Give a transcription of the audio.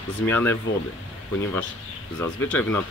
zmianę wody, ponieważ zazwyczaj w